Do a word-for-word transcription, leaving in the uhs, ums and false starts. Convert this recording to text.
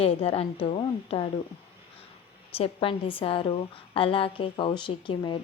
కేదార్ అంటూ ఉంటాడు. చెప్పండి సారు. అలాగే కౌశికి మేడం.